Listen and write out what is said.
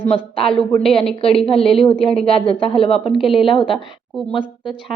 मस्त आलू बोंडे आणि कढी खाल्लेली होती आणि गाजरचा हलवा पण केलेला होता. खूप मस्त छान.